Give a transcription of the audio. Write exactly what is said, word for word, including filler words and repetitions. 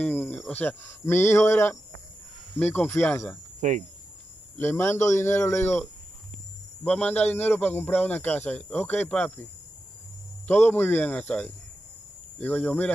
O sea, mi hijo era mi confianza. Sí. Le mando dinero, le digo, voy a mandar dinero para comprar una casa. Ok, papi. Todo muy bien hasta ahí. Digo yo, mira.